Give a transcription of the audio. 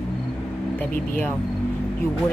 That BBL, you wouldn't.